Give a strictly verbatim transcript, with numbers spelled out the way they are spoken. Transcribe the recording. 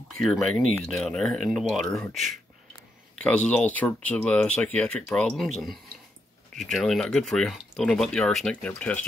Pure manganese down there in the water, which causes all sorts of uh, psychiatric problems and just generally not good for you. Don't know about the arsenic, never tested.